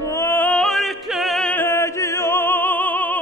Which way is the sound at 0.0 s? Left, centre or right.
Centre.